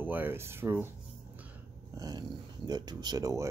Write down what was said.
Wires through and got two set of wires.